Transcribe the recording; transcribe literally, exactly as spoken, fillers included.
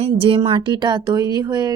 যে মাটিটা তৈরি হয়ে।